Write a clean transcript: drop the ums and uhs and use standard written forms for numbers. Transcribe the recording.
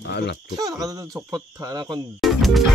Sokpot tana kon.